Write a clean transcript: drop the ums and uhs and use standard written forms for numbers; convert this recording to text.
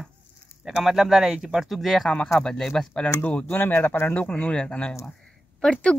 لکه مطلب دا دی چې پرتوګ ځای خامخا بدلوي، بس په لنډو دونه مې راته په لنډو کړه، نور یې راته نه وایم. پرتوګ.